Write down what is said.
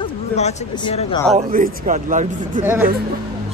Bahçe gibi bir yere geldik. Avluya çıkardılar bizi. Evet.